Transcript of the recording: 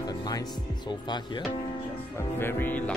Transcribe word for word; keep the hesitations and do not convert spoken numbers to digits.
A nice sofa here, a very